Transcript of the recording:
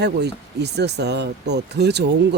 살고 있어서 또 더 좋은 거.